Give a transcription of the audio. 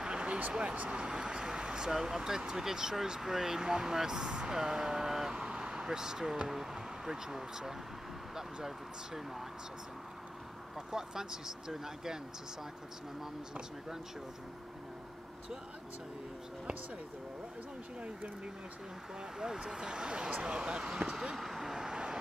Kind of east-west, isn't it? So we did Shrewsbury, Monmouth, Bristol, Bridgewater. That was over 2 nights, I think. But I quite fancy doing that again, to cycle to my mum's and to my grandchildren, you know. So I'd say they're all right, as long as you know you're going to be mostly on quiet roads. I think it's not a bad thing to do. Yeah.